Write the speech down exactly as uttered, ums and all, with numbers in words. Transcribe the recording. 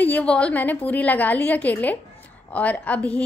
ये वॉल मैंने पूरी लगा ली अकेले। और अभी।